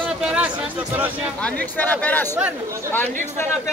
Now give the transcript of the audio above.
Να περάσει, ανοίξτε να περάσει. Ανοίξτε να περάσει.